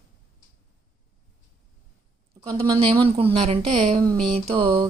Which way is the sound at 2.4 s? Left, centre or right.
Centre.